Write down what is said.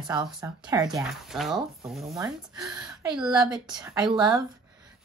Myself, so pterodactyls, the little ones. I love it. I love